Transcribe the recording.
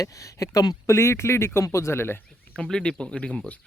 हे completely decompose झालेलं आहे, कम्प्लीट डिकम्पोज.